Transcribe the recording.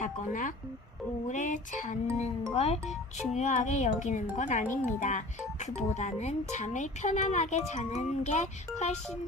자거나 오래 자는 걸 중요하게 여기는 건 아닙니다. 그보다는 잠을 편안하게 자는 게 훨씬.